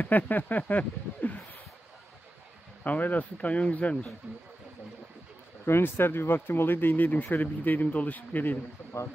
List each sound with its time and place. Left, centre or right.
0.0 s speech: left
2.8 s speech: left
4.2 s speech: right
5.7 s speech: left